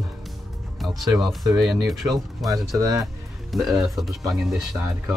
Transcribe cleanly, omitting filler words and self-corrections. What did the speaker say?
L2, L3 and neutral, wires into there, and the earth will just bang in this side.